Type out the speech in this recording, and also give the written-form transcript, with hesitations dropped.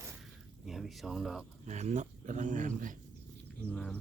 นี่ครับอีกสองดอก งามเนาะกำลังงามเลย งาม